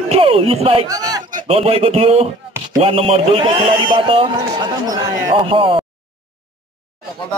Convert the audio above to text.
Spike गर्नुभएको थियो ward number 2 का खेलाडीबाट। अह।